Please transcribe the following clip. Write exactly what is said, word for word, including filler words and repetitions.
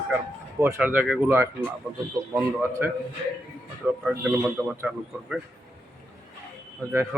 আর বসার জায়গাগুলো এখন আপাতত বন্ধ আছে, হয়তো কয়েকদিনের মধ্যে আবার চালু করবে। যাই হোক।